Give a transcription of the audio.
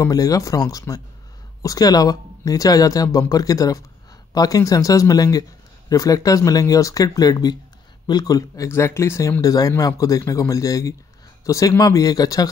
मिलेगा फ्रॉन्क्स में। उसके अलावा नीचे आ जाते हैं बम्पर की तरफ, पार्किंग सेंसर्स मिलेंगे, रिफ्लेक्टर्स मिलेंगे और स्किड प्लेट भी बिल्कुल exactly same design में आपको देखने को मिल जाएगी। तो सिग्मा भी एक अच्छा।